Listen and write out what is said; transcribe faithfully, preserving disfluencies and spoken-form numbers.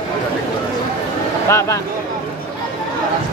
Ada deklarasi. Pak, Pak.